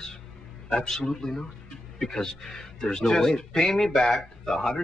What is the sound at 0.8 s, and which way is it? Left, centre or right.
Speech, centre.